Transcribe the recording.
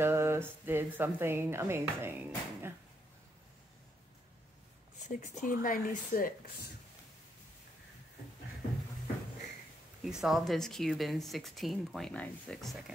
Just did something amazing. 1696. He solved his cube in 16.96 seconds.